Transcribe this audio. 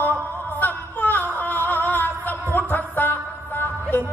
สัมมาสัมพุทธัสสะ